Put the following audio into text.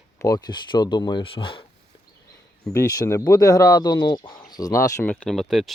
Поки що думаю, що більше не буде граду, ну, з нашими кліматичними.